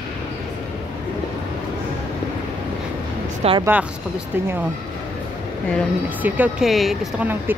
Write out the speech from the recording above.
Starbucks pag gusto nyo. Meron Circle K. Gusto ko ng